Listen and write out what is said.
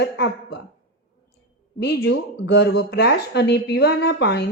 આપવા. બીજું, ઘર વપરાશ અને પીવાના પાણીની.